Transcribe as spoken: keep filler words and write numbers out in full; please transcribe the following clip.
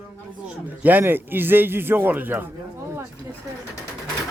Yani izleyici çok olacak.